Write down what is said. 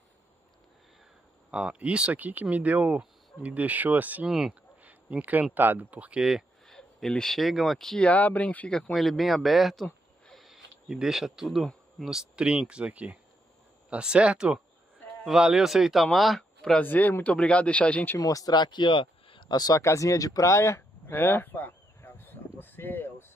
Ó, isso aqui que me deixou assim encantado, porque eles chegam aqui, abrem, fica com ele bem aberto e deixa tudo nos trinques aqui. Tá certo? Certo. Valeu, seu Itamar. Prazer, muito obrigado por deixar a gente mostrar aqui, ó, a sua casinha de praia. É? Rafa, a você, aos